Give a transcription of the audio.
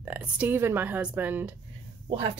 Steven, my husband, will have to